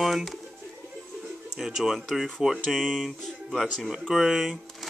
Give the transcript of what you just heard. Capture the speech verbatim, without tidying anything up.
Air Jordan three fourteen, Black Cement Gray.